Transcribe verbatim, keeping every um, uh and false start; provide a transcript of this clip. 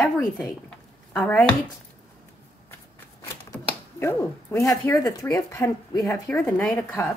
Everything. All right. Oh, we have here the Three of Pen. We have here the Knight of Cups.